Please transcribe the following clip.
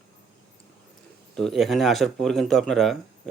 তো এখানে আসার পর কিন্তু আপনারা